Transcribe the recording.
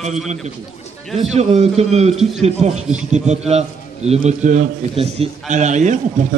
Pas besoin de capot. Bien sûr, comme toutes ces Porsche de cette époque-là, le moteur est placé à l'arrière, on porte.